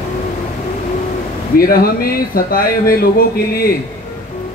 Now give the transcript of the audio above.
विरह में सताए हुए लोगों के लिए।